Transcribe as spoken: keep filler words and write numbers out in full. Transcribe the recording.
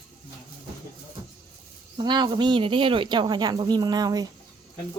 มักนาวก็มีเลยที่ให้โดยเจ้าหายานบ่มีมักนาวเฮ้ย กัน